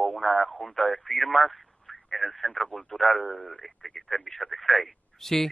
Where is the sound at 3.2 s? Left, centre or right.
Left.